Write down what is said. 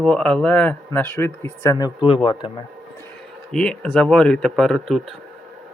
Але на швидкість це не впливатиме. І заварюю тепер тут.